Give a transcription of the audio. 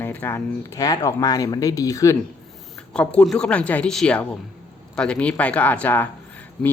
ในการ cast ออกมาเนี่ยมันได้ดีขึ้น ขอบคุณทุกกำลังใจที่เชียร์ผม ต่อจากนี้ไปก็อาจจะ มี